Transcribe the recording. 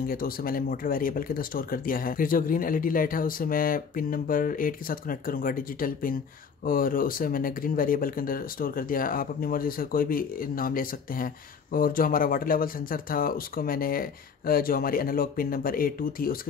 तो उसे मैंने मोटर वेरिएबल के अंदर स्टोर कर दिया है। फिर जो green LED light है उसे मैं पिन नंबर 8 के साथ कनेक्ट करूँगा, डिजिटल पिन, और उसे मैंने ग्रीन वेरिएबल के अंदर स्टोर कर दिया। आप अपनी मर्ज़ी से कोई भी नाम ले सकते हैं। और जो हमारा water level sensor था उसको मैंने जो हमारी analogue pin number A2 थी उसके